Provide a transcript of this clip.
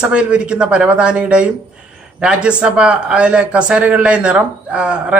സഭയിൽ ഇരിക്കുന്ന പരവതാനിയുടെയും രാജ്യസഭയിലെ കസേരകളുടെയും നിറം.